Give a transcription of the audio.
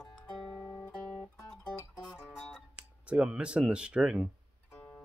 It's like I'm missing the string.